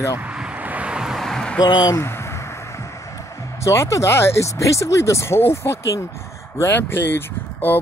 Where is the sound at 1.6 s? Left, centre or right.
Left.